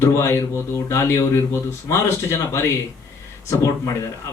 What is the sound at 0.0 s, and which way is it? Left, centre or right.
Speech, left.